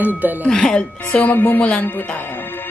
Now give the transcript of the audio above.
So, magmumulan po tayo.